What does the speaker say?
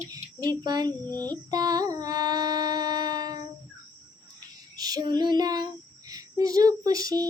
দীপান্বিতা। শোনো না রূপসী।